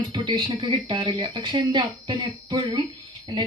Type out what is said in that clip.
ട്രാൻസ്പോർട്ടേഷനൊക്കെ കിട്ടാറില്ല. പക്ഷെ എന്റെ അപ്പൻ എപ്പോഴും എന്നെ